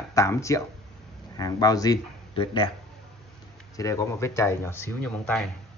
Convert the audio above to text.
8 triệu, hàng bao zin tuyệt đẹp. Trên đây có một vết chày nhỏ xíu như móng tay này.